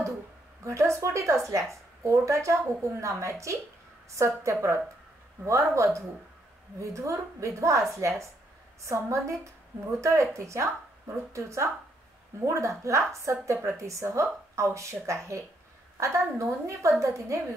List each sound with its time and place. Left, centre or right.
0.7 s a woman's voice: right
8.8 s a woman's voice: right